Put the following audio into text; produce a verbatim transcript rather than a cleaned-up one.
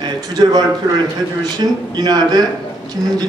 주제 발표를 해주신 인하대 김진.